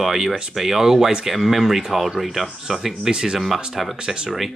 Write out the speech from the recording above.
via USB. I always get a memory card reader, so I think this is a must-have accessory.